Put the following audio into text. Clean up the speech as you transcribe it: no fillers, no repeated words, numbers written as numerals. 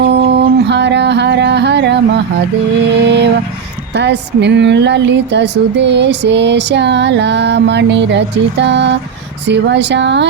ఓం హర హర హర మహదేవ. తస్మిన్ లలిత సుదేశే శాలామణిరచితా శివశాల.